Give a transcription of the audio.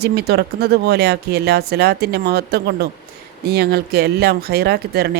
ചിമ്മി തുറക്കുന്നത് പോലെ ആക്കി എല്ലാ സലാത്തിന്റെ മഹത്വം കൊണ്ടും നീ ഞങ്ങൾക്ക് എല്ലാം ഹൈറാക്കി തരണേ.